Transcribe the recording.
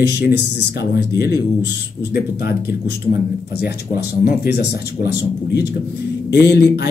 Mexer nesses escalões dele, os deputados que ele costuma fazer articulação não fez essa articulação política. Ele, a